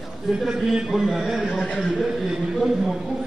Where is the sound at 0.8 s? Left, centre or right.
Centre.